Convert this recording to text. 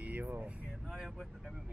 Que no había puesto cambio.